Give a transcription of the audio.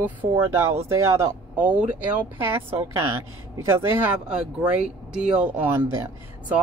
$4. They are the old El Paso kind because they have a great deal on them. So